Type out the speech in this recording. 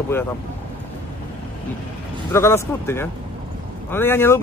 Tam. Droga na skróty, nie? Ale ja nie lubię.